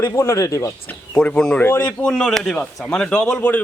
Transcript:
পরিপূর্ণ রেডি বাচ্চা। পরিপূর্ণ ready। পরিপূর্ণ রেডি বাচ্চা, মানে ডবল বডির।